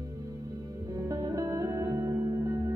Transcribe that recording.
(no speech)